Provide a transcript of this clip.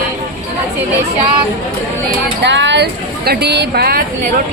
એમાં છે બે શાક અને દાળ, કઢી, ભાત ને રોટલી.